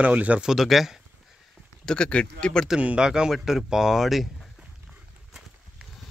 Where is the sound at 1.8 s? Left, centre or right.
Centre.